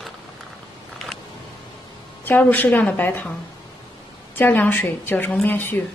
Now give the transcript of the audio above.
加入适量的白糖，加凉水搅成面絮。